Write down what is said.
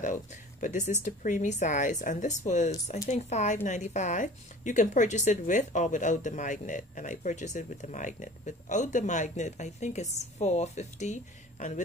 Out. But this is the preemie size, and this was, I think, $5.95. You can purchase it with or without the magnet, and I purchased it with the magnet. Without the magnet, I think it's $4.50, and with